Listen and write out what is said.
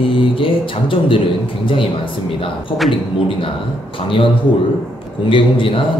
의 장점들은 굉장히 많습니다. 퍼블릭 몰이나 강연홀, 공개공지나